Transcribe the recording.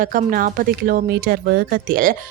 40 kilometre வேகத்தில்.